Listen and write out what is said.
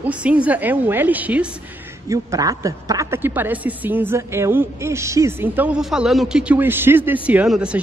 O cinza é um LX e o prata, prata que parece cinza, é um EX. Então eu vou falando o que que o EX desse ano, dessa